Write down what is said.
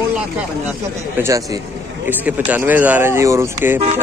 85। इसके 95,000 हैं जी और उसके।